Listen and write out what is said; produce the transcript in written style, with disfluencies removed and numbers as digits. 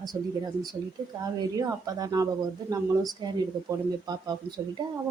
சொல்லிக்கிறாங்கன்னு சொல்லிட்டு காவேரியும் அப்போ தான் ஞாபகம் வருது, நம்மளும் ஸ்கேன் எடுக்க போகணுமே பாப்பாவுக்குன்னு சொல்லிட்டு.